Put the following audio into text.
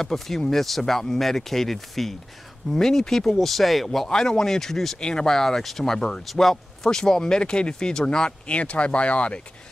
Up a few myths about medicated feed. Many people will say, well, I don't want to introduce antibiotics to my birds. Well, first of all, medicated feeds are not antibiotic.